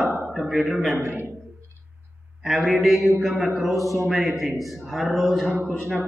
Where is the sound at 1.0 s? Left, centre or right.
Right.